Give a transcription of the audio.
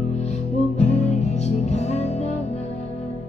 我们一起看到了。